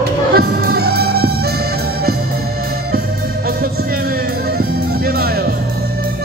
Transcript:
Odpoczniemy śpiewając.